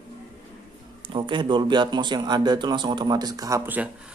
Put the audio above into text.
Oke, Dolby Atmos yang ada itu langsung otomatis kehapus ya.